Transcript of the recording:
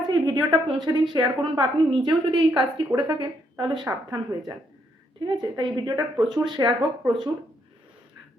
এই ভিডিওটা পৌঁছে দিন, শেয়ার করুন, বা আপনি নিজেও যদি এই কাজটি করে থাকেন তাহলে সাবধান হয়ে যান, ঠিক আছে? তাই এই ভিডিওটা প্রচুর শেয়ার হোক, প্রচুর।